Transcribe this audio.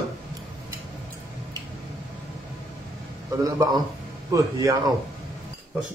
Tak ada nak bak ah. Apa yang au.